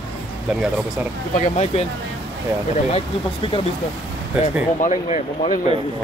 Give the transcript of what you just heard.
Dan nggak terlalu besar. Lu pakai mic, Ben. Ya, pakai mic, lu pas speaker bisa. Mau maling, weh, mau maling, weh.